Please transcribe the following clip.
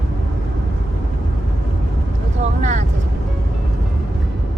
ท้องนาจ้ะ